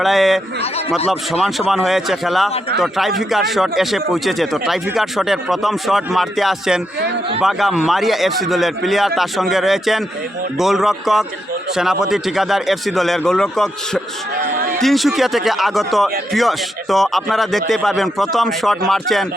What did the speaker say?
লড়াইয়ে মতলব সমান সমান হয়েছে খেলা। তো ট্রাইফিকার শট এসে পৌঁছেছে। তো ট্রাইফিকার শটের প্রথম শট মারতে আসছেন বাগা মারিয়া এফসি দলের প্লেয়ার, তার সঙ্গে রয়েছেন গোলরক্ষক সেনাপতি ঠিকাদার এফসি দলের গোলরক্ষক তিনসুকিয়া থেকে আগত পিয়স। তো আপনারা দেখতেই পারবেন প্রথম শট মারছেন।